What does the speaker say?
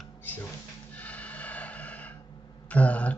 Все. Так.